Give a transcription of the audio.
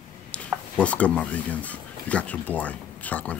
What's good, my vegans? You got your boy, Chocolate.